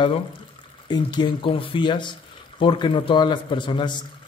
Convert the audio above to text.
En quién confías, porque no todas las personas